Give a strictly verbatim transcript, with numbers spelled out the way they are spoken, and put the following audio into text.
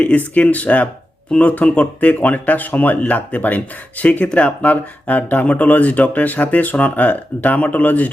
Skin পুনরুত্থান করতে অনেকটা সময় লাগতে পারে। সেই ক্ষেত্রে আপনার ডার্মাটোলজিস্ট ডক্টরের সাথে ডার্মাটোলজিস্ট।